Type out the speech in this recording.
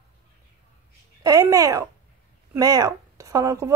Ei, Mel. Mel, tô falando com